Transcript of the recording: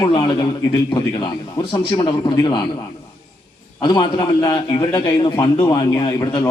ആളുകൾ ഇതിൽ പ്രതികളാണ്. ഒരു സംശയമുണ്ട്, അവർ പ്രതികളാണ്. അതുമാത്രമല്ല, ഇവരുടെ കയ്യിൽ നിന്ന് ഫണ്ട് വാങ്ങിയ ഇവിടുത്തെ.